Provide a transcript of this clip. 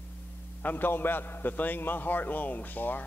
I'm talking about the thing my heart longs for.